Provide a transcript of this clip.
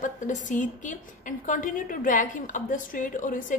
रसीद की, and continue to drag him up the street, और इसे।